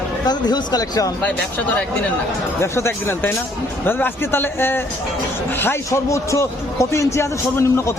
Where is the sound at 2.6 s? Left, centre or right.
Left.